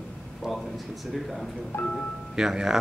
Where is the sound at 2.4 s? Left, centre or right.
Centre.